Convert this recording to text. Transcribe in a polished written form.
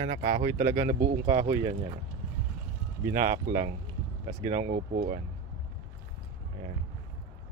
Na kahoy talaga, na buong kahoy yan. Binaak lang. Tapos ginawang upuan. Ayan.